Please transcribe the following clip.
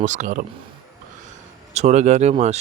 నమస్కారం. చూడగానే మా.